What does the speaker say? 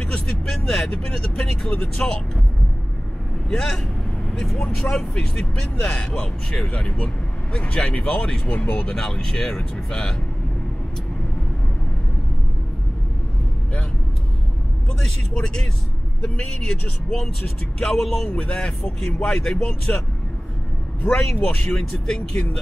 Because they've been there. They've been at the pinnacle of the top. Yeah? They've won trophies. They've been there. Well, Shearer's only won. I think Jamie Vardy's won more than Alan Shearer, to be fair. Yeah. But this is what it is. The media just wants us to go along with their fucking way. They want to brainwash you into thinking.